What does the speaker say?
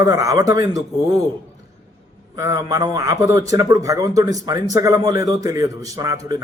రావటం ఎందుకు? మనం ఆపద వచ్చినప్పుడు భగవంతుడిని స్మరించగలమో లేదో తెలియదు. విశ్వనాథుడి.